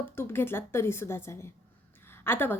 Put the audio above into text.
तूप घेतलात तरीसुद्धा चालेल. आता बघा.